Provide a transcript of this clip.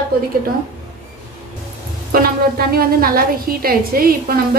கொதிக்கட்டும். இப்போ நம்மளோட தண்ணி வந்து நல்லாவே ஹீட் ஆயிடுச்சு. இப்போ நம்ம